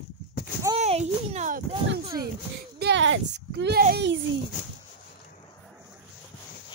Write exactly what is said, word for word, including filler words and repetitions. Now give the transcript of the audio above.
Hey, he not bouncing. That's crazy.